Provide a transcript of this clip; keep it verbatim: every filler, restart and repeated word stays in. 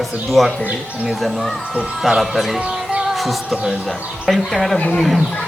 কাছে দোয়া করি উনি যেন খুব তাড়াতাড়ি সুস্থ হয়ে যায়। টাকাটা গুনি না।